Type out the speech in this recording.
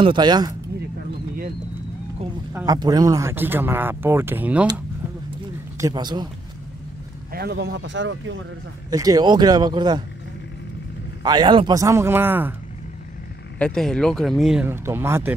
Está allá. Mire, Carlos Miguel, cómo están. Apurémonos aquí, camarada, porque si no. ¿Qué pasó? Allá nos vamos a pasar o aquí vamos a regresar. El que ocre va a acordar. Allá los pasamos, camarada. Este es el ocre, miren los tomates.